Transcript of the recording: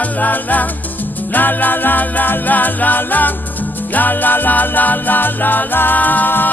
La la la la la la la la la la la la la la la la.